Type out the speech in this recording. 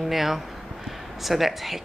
Now, so that's hectic.